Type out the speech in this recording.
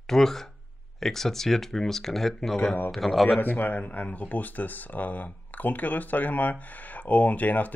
durchexerziert, wie wir es gerne hätten, aber daran arbeiten. Wir haben jetzt mal ein robustes Grundgerüst, sage ich mal, und je nachdem,